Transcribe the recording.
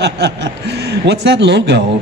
What's that logo?